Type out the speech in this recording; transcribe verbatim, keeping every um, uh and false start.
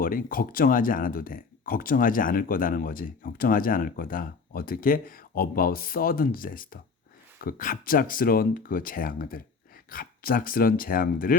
Worrying, 걱정하지 않아도 돼. 걱정하지 않을 거다는 거지. 걱정하지 않을 거다. 어떻게? About sudden disaster. 그 갑작스러운 그 재앙들. 갑작스러운 재앙들을.